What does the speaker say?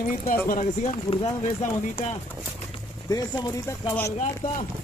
Para que sigan disfrutando de esta bonita cabalgata.